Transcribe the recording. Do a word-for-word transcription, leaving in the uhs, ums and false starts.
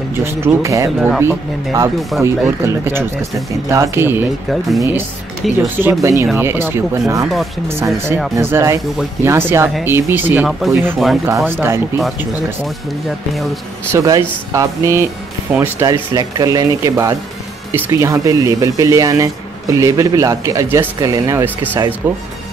जो स्ट्रोक है वो भी आप कोई और कलर का चूज़ कर सकते हैं, ताकि ये हमें इस जो स्ट्रिप बनी हुई है इसके ऊपर नाम आसानी से नज़र आए। यहाँ से आप ए बी से कोई फ़ॉन्ट का स्टाइल भी चूज़ कर सकते हैं। मिल जाते हैं। और सो गाइस, आपने font style select कर लेने के बाद इसको यहाँ पे लेबल पे ले आना है और लेबल पे ला के एडजस्ट कर लेना है और इसके साइज़ को।